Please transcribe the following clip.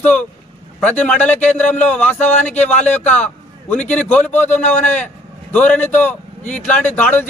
ప్రతి మండల కేంద్రంలో వాస్తవానికి వాళ్ళ యొక్క ఉనికిని కోల్పోతున్నామనే ధోరణితో ఇట్లాంటి దాడులు.